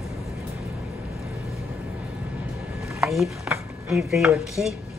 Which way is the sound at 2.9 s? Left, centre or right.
Centre.